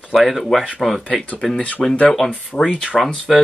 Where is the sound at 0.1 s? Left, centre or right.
Centre.